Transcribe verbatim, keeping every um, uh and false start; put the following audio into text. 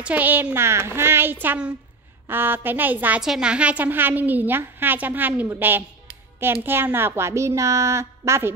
Cho em là hai trăm, à, cái này giá cho em là hai trăm hai mươi nghìn nhá, hai trăm hai mươi nghìn một đèn. Kèm theo là quả pin uh, ba phẩy.